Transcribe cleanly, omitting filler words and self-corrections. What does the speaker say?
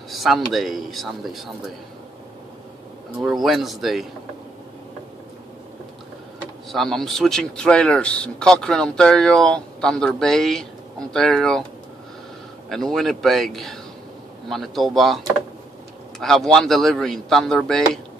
Sunday, Sunday, Sunday. And we're Wednesday. So I'm switching trailers in Cochrane, Ontario, Thunder Bay, Ontario, and Winnipeg, Manitoba. I have one delivery in Thunder Bay.